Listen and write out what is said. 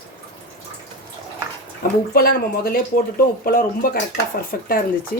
நம்ம உப்பெல்லாம் நம்ம முதல்ல போட்டுட்டோம். உப்பெல்லாம் ரொம்ப கரெக்டாக பர்ஃபெக்டாக இருந்துச்சு.